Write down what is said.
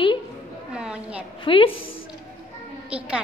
Monyet. Fish. Ikan.